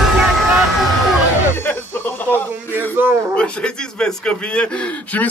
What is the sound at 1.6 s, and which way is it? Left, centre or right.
Music, left.